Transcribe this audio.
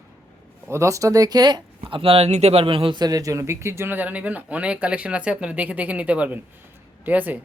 ও 10টা দেখে আপনারা নিতে পারবেন হোলসেলের জন্য, বিক্রির জন্য যারা নেবেন অনেক কালেকশন আছে, আপনারা দেখে দেখে নিতে পারবেন, ঠিক আছে।